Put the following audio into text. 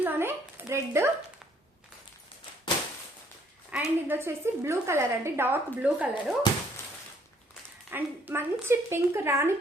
లోనే red and ఇది వచ్చేసి బ్లూ కలర్ అండి, dark blue colour. And మంచి పింక్, రాణి.